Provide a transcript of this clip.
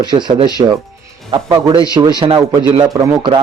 परिषद सदस्य आप्पा घुडे, शिवसेना उपजिल्हा प्रमुख.